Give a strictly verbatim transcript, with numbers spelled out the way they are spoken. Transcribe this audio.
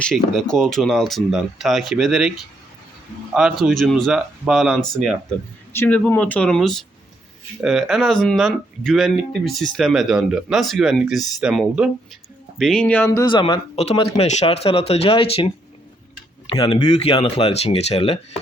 Şekilde koltuğun altından takip ederek artı ucumuza bağlantısını yaptım. Şimdi bu motorumuz e, en azından güvenlikli bir sisteme döndü. Nasıl güvenlikli sistem oldu? Beyin yandığı zaman otomatikman şartel atacağı için, yani büyük yanıklar için geçerli.